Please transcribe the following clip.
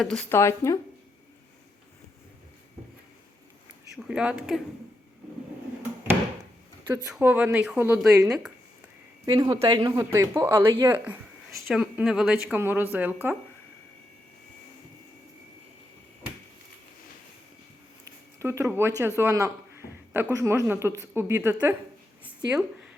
Достатньо. Шухлядки. Тут схований холодильник. Він готельного типу, але є ще невеличка морозилка. Тут робоча зона, також можна тут обідати, стіл.